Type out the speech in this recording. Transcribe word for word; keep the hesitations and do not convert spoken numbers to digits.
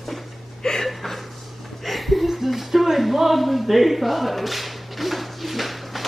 You just destroyed Vlogmas day five.